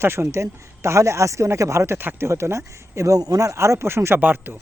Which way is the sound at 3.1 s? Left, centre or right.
Right.